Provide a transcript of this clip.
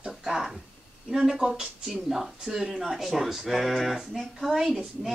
とか、いろんなこうキッチンのツールの絵が描かれてますね。可愛いですね。